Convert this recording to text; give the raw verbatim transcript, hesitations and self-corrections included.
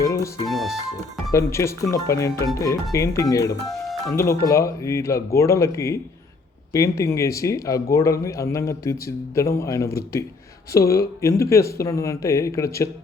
పేరు శ్రీనివాస్. తను చేస్తున్న పని ఏంటంటే పెయింటింగ్ వేయడం. అందులోపల ఇలా గోడలకి పెయింటింగ్ వేసి ఆ గోడల్ని అందంగా తీర్చిదిద్దడం ఆయన వృత్తి. సో ఎందుకు వేస్తున్నాడు అంటే ఇక్కడ చెత్త.